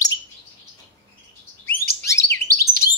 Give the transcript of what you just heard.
(no speech)